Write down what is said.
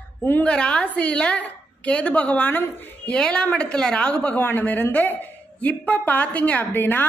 உங்கள் ராசியில் கேது பகவானும் 7ஆம் இடத்துல ராகு பகவானும் இருந்து இப்போ பார்த்தீங்க அப்படின்னா.